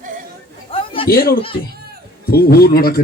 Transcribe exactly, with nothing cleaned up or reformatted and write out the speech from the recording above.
ಏನ್ ಹುಡುಕ್ತಿ? ಹೂ ಹೂ ನೋಡಕ.